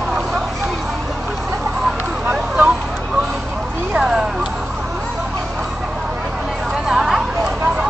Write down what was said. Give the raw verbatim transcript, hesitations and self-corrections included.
En même temps, quand on était petit, euh...